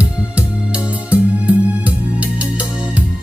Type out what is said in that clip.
(no speech)